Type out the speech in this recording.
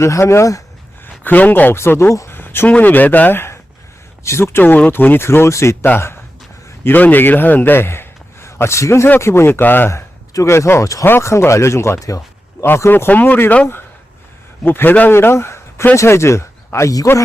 하면 그런 거 없어도 충분히 매달 지속적으로 돈이 들어올 수 있다, 이런 얘기를 하는데, 지금 생각해보니까 쪽에서 정확한 걸 알려준 것 같아요. 그럼 건물이랑 뭐 배당이랑 프랜차이즈, 이걸.